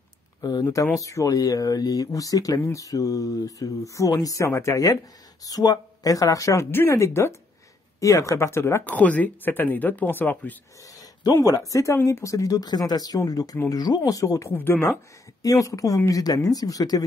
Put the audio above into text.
notamment sur les où c'est que la mine se fournissait en matériel, soit être à la recherche d'une anecdote, et après à partir de là, creuser cette anecdote pour en savoir plus. Donc voilà, c'est terminé pour cette vidéo de présentation du document du jour. On se retrouve demain et on se retrouve au musée de la mine si vous souhaitez venir.